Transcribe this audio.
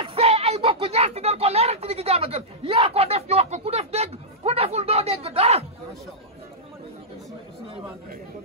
See ay bokk ñaar si dañ ko leeral ci digg jaama gën. Yaa ko def, ñu wax ko. Ku def dégg, ku deful doo dégg dara.